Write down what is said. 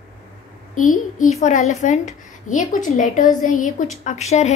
E, E for elephant. ये कुछ letters हैं, ये कुछ अक्षर हैं।